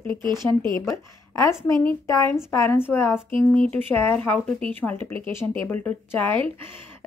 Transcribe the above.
Multiplication table. As many times parents were asking me to share how to teach multiplication table to child.